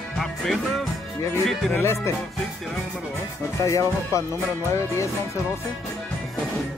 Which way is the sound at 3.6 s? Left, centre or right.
Left.